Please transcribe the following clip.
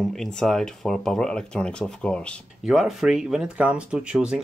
Inside for power electronics, of course. You are free when it comes to choosing